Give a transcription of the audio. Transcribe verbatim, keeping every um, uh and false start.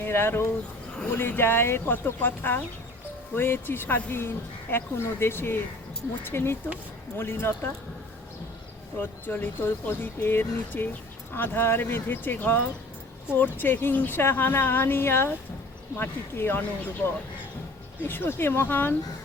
এরা রোজ বলে যায় কত কথা, হয়েছি স্বাধীন এখনো দেশে মোছেনি তো মলিনতা। প্রজ্বলিত প্রদীপের নিচে আধার বেঁধেছে ঘর, করছে হিংসা হানাহানি আজ মাটিকে অনুর্বর। এসো হে মহান।